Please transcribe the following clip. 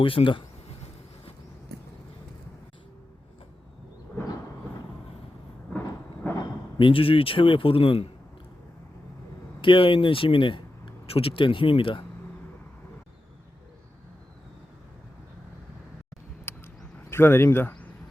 보겠습니다. 민주주의 최후의 보루는 깨어있는 시민의 조직된 힘입니다. 비가 내립니다.